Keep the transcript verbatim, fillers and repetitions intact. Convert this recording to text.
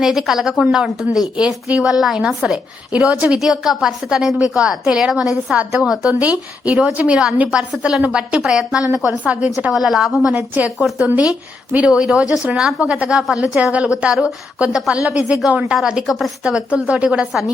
అనేది కలగకుండా ఉంటుంది ఏ స్త్రీ వల్ల అయినా సరే. ఈ రోజు విధి యొక్క పరిస్థితి అనేది మీకు తెలియడం అనేది సాధ్యం అవుతుంది. ఈ రోజు మీరు అన్ని పరిస్థితులను బట్టి ప్రయత్నాలను కొనసాగించడం వల్ల లాభం అనేది చేకూరుతుంది. మీరు ఈ రోజు సృజనాత్మకతగా పనులు చేయగలుగుతారు. కొంత పనుల బిజీగా ఉంటారు. అధిక ప్రస్తుత వ్యక్తులతోటి కూడా సన్ని.